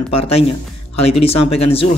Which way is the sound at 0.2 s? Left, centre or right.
Centre.